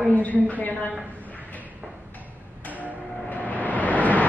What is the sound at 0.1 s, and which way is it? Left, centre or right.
Speech, left.